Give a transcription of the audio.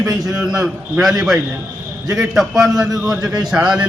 Pension योजना मिळाली पाहिजे. जे काही टप्पा अनुदानितवर जे काही शाळा आलेल्या.